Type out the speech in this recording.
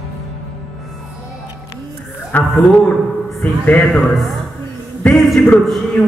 A flor sem pétalas, desde brotinho.